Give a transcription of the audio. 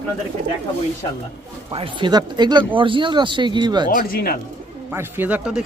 আপনাদেরকে দেখাবো ইনশাল্লাহ। পায়ের ফেদার, এগুলো অরিজিনাল রাজশাহী গিরিবাজ। অরিজিনাল। পায়ের ফেদারটা।